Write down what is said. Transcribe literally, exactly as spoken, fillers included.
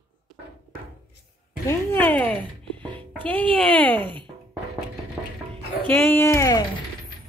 Quem é? Quem é? Quem é?